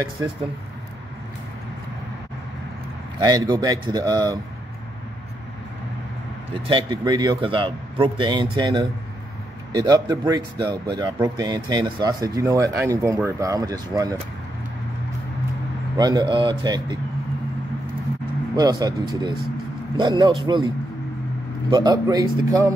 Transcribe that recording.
System. I had to go back to the Tacktick radio because I broke the antenna. It upped the brakes though, but I broke the antenna. So I said, you know what? I ain't even gonna worry about it. I'm gonna just run the Tacktick. What else I do to this? Nothing else really. But upgrades to come.